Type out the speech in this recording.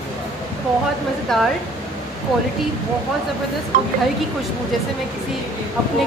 बहुत मज़ेदार, क्वालिटी बहुत ज़बरदस्त और घर की खुशबू, जैसे मैं किसी अपने।